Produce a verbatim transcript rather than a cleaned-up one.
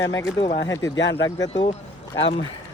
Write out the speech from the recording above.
મેં કીધું વાહેથી ધ્યાન રાખજે તું આમ.